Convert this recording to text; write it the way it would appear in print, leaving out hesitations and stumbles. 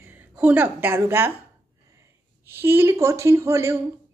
শুনক দাৰোগা, শিল কঠিন হলেও।